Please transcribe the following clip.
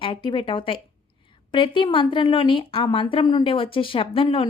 Activate అవుతాయి. ప్రతి మంత్రంలోని ఆ మంత్రం నుండి వచ్చే శబ్దంలోని.